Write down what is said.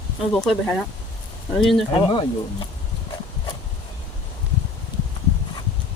มันบ่เคยไปไทยแล้ว แล้วนี่เขา เมื่ออยู่